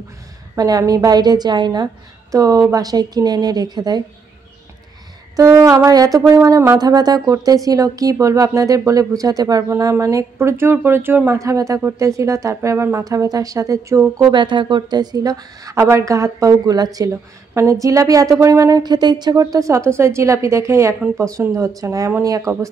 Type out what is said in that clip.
মানে আমি বাইরে যাই না, তো বাসায় কিনে এনে রেখে দেয়। তো আমার এত পরিমাণে মাথা ব্যথা করতেছিল, কি বলবো আপনাদের বলে বোঝাতে পারবো না। মানে প্রচুর প্রচুর মাথা ব্যথা করতেছিল, তারপরে আবার মাথা ব্যথার সাথে চোখও ব্যথা করতেছিল, আবার গা হাত পাও গুলাচ্ছিল। মানে জিলাপি এত পরিমাণে খেতে ইচ্ছা করতেছে, অথচ জিলাপি দেখেই এখন পছন্দ হচ্ছে না, এমনই এক অবস্থা।